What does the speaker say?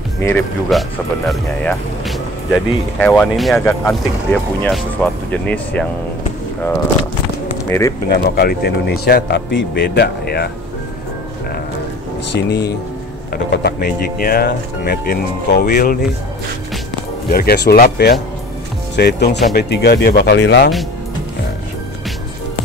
Mirip juga sebenarnya ya. Jadi hewan ini agak antik, dia punya sesuatu jenis yang mirip dengan lokaliti Indonesia tapi beda ya. Nah, di sini ada kotak magicnya, made in Kowil nih. Biar kayak sulap ya. Saya hitung sampai 3 dia bakal hilang. Nah.